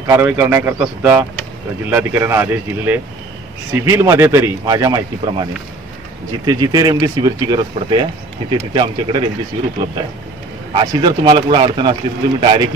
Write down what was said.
कारवाई करण्याकरता सुद्धा जिल्हाधिकाऱ्यांना आदेश दिलेले आहे. सिव्हिलमध्ये तरी माझ्या माहितीप्रमाणे जिथे जिथे रेमडेसिवीरची गरज पडते तिथे तिथे आमच्याकडे रेमडेसिवीर उपलब्ध आहे. अशी जर तुम्हाला कुठं अडचण असली तर तुम्ही डायरेक्टली.